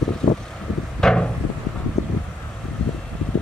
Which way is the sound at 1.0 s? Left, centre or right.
Centre.